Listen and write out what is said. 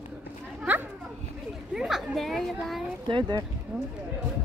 Huh? You're not there, you guys. They're there.